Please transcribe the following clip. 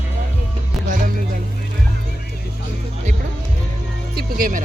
ఇప్పుడు తిప్పు కెమెరా.